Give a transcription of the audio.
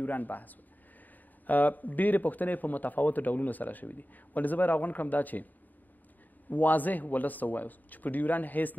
ډیورنډ بحث و. ډېرې پوښتنې په متفاوتو ډولونو سره شوې دي، ولې زه به راغونډ کړم دا چې واضح ولس ته ووایو چې په ډیورنډ هیڅ.